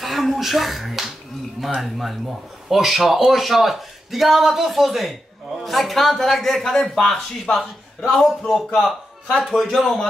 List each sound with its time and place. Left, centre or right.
0.0 s speech: centre
7.5 s a man's voice: left
8.1 s speech: centre
9.4 s speech: centre